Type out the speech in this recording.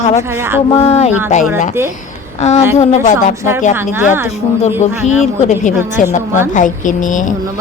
ভাবার সময় পাই না। ধন্যবাদ আপনাকে, আপনি যে এত সুন্দর গভীর করে ভেবেছেন আপনার ভাইকে নিয়ে।